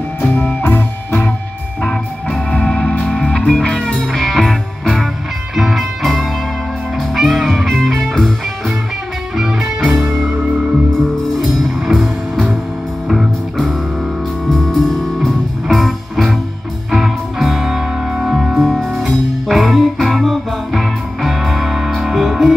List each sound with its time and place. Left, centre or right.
0.6 s music: left
1.8 s music: centre
9.4 s music: centre